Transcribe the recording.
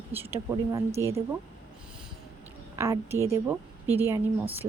কিছুটা পরিমাণ দিয়ে দেব। আর দিয়ে দেব বিরিয়ানি মশলা।